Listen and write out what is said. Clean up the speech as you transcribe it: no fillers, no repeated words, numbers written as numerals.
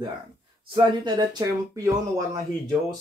Dan selanjutnya ada Champion warna hijau.